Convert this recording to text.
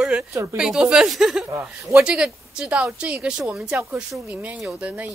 这是贝多芬。啊。我这个知道，这一个是我们教科书里面有的那。